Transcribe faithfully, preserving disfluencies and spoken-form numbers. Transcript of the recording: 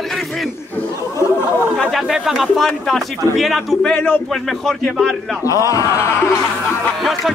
Griffin. Cállate, pagafanta, si tuviera tu pelo, pues mejor llevarla. Yo soy